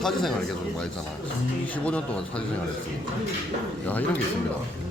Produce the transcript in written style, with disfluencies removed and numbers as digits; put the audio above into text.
사지생활 계속 많이 했잖아. 15년 동안 사지생활 했으니까. 야, 이런 게 있습니다.